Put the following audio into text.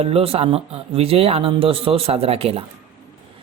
जल्लोष विजयी आनंदोत्सव साजरा केला.